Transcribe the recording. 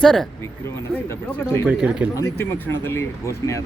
Sir. ವಿಗ್ರಹವನ್ನು ಸಿದ್ಧಪಡಿಸಿದ್ರಿ. ಅಂತಿಮ ಕ್ಷಣದಲ್ಲಿ ಘೋಷಣೆ.